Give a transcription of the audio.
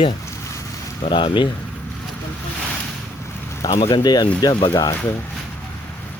Marami. Saka maganda yung ano dyan, bagasa.